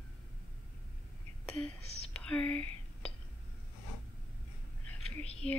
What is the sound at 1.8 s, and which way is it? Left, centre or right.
Whispering, left.